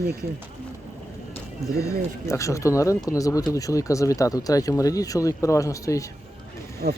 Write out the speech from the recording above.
Дрібнички. Так що хто на ринку, не забудьте до чоловіка завітати. У третьому ряді чоловік переважно стоїть.